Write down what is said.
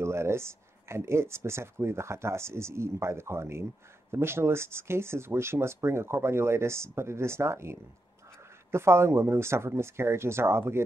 Yoledes, and it, specifically the chatas, is eaten by the Kohanim. The Mishnah lists cases where she must bring a korban yoledes, but it is not eaten. The following women who suffered miscarriages are obligated